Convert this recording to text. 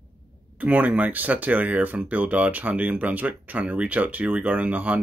Good morning, Mike. Seth Taylor here from Bill Dodge Hyundai in Brunswick, trying to reach out to you regarding the Honda.